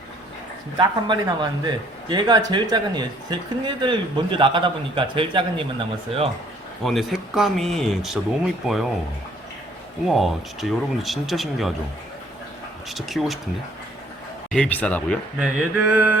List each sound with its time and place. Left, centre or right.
0.8 s a man's voice: centre
6.8 s speech: centre
10.1 s speech: centre
12.9 s speech: centre
14.5 s speech: centre
15.4 s speech: centre